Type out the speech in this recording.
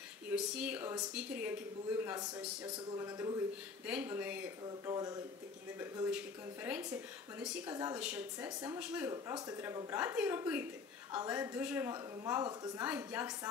І усі спікери, які були в нас, ось особливо на другий день, вони проводили такі невеличкі конференції, вони всі казали, що це все можливо, просто треба брати і робити. Але дуже мало хто знає, як саме.